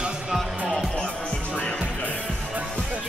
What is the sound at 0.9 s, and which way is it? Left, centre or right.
Music, left.